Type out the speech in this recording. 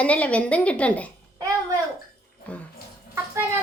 തന്നെയല്ല, വെന്തും കിട്ടണ്ടേ? ആ.